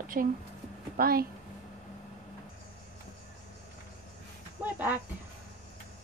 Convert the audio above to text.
Watching. Bye. We're back.